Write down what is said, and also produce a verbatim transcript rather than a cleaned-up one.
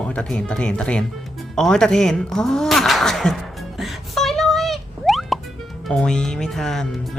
โอ้ยตาเทนตาเทนตาเทนโอ้ยตาเทนอ๋อ สวยเลย โอ้ยไม่ทัน